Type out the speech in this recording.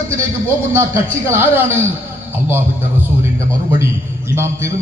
ത്തിലേക്ക് പോകുന്ന കക്ഷികൾ ആരാണ്? അള്ളാഹുവിന്റെ റസൂലിന്റെ മറുപടി ഇമാം.